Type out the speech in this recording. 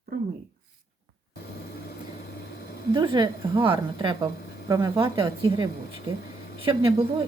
Промию. Дуже гарно треба промивати оці грибочки, щоб не було.